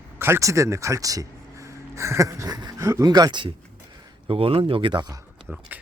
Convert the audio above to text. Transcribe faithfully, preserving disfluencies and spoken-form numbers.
갈치 됐네, 갈치. 은갈치. 요거는 여기다가 이렇게.